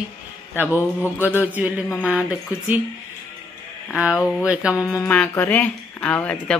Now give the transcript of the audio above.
ତା ବୋଉ ଭୋଗ ଦଉଛି ବୋଲି ମୋ ମା ଦେଖୁଛି। ଆଉ ଏ କାମ ମୋ ମା କରେ। ଆଉ ଆଜି ତା।